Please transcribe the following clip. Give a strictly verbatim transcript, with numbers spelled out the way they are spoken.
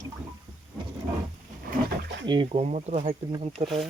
ಈ ಗೋಮೂತ್ರ ಹಾಕಿದ ನಂತರ.